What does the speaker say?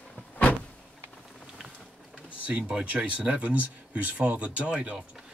Seen by Jason Evans, whose father died after.